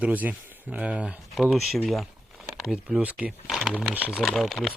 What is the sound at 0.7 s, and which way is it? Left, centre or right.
Speech, right.